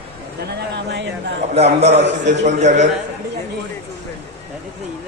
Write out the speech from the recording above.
आपले आमदार आशिष जयस्वालजी आले आहेत.